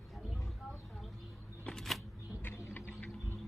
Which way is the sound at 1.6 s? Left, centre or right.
Centre.